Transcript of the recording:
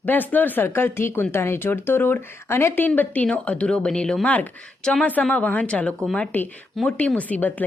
ભેંસલોર સર્કલથી કુંતાને જોડતો રોડ અને તીનબત્તીનો અધૂરો બનેલો માર્ગ ચોમાસામાં વાહન ચાલકો માટે મોટી મુસીબત.